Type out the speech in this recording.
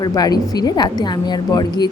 বাড়ি ফিরে রাতে আমি আর বর গিয়ে।